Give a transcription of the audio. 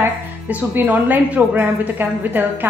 This would be an online program with a